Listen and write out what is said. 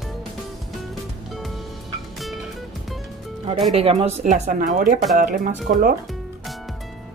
Ahora agregamos la zanahoria para darle más color.